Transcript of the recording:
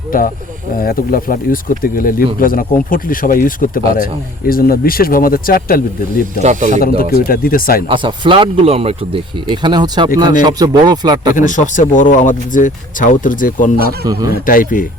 এতগুলা flat use করতে গেলে লিফটগুলো যেন কমফোর্টলি সবাই ইউজ করতে পারে, এই জন্য বিশেষভাবে আমাদের চারটা লিফট দেওয়া। সাধারণত কেউ এটা দিতে চায় না। আচ্ছা, ফ্ল্যাটগুলো আমরা একটু দেখি। এখানে হচ্ছে আপনার সবচেয়ে বড় ফ্ল্যাটটা, এখানে সবচেয়ে বড় আমাদের যে সাউথের যে কর্নার টাইপে।